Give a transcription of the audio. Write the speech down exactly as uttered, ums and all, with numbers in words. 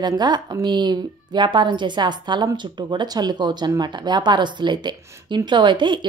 విధంగా మీ వ్యాపారం చేసే ఆ స్థలం చుట్టూ కూడా చల్లుకోవచ్చు అనమాట. వ్యాపారస్తులైతే. ఇంట్లో అయితే.